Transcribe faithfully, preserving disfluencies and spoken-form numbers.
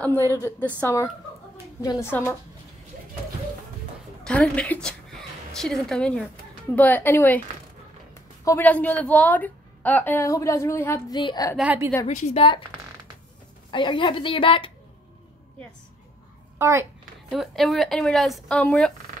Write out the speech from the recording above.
Um, later this summer, during the summer. Bitch, she doesn't come in here. But anyway, hope you guys enjoy the vlog, uh, and I hope you guys are really happy, uh, happy that Richie's back. Are, are you happy that you're back? Yes. All right. Anyway, anyway, guys, um, we're.